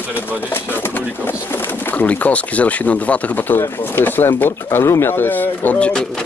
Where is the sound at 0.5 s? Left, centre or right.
Left.